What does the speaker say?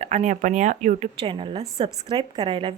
आणि आपण या यूट्यूब चॅनलला सबस्क्राईब करायला.